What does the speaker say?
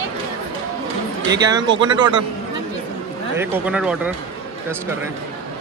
ये क्या है, कोकोनट वाटर? ये coconut water test कर रहे हैं।